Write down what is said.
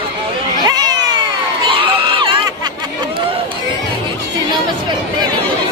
Sino maswerte?